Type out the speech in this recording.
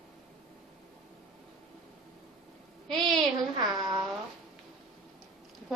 嘿，很好。